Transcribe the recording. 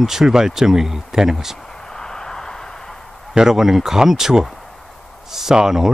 출발점이 되는 것입니다. 여러분은 감추고 쌓아놓을.